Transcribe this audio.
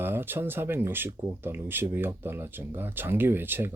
1469억 달러, 62억 달러 증가, 장기 외채가.